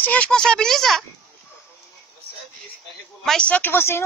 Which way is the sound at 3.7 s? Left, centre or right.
Left.